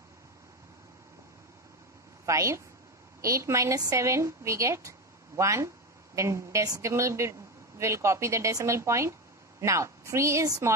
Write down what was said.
5. 8 minus 7, we get 1. Then decimal will copy the decimal point. Now 3 is smaller.